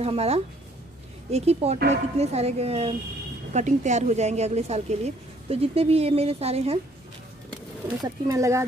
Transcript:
हमारा एक ही पॉट में कितने सारे कटिंग तैयार हो जाएंगे अगले साल के लिए। तो जितने भी ये मेरे सारे हैं वो सबकी मैं लगा।